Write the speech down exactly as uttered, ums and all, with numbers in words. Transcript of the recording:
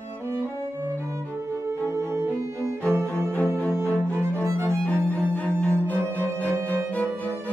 (no speech)